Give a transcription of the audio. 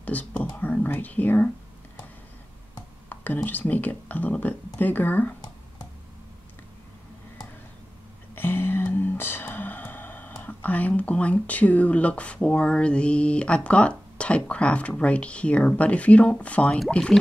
This bullhorn right here. I'm gonna just make it a little bit bigger. And I'm going to look for the, I've got Typecraft right here, but if you don't find, if you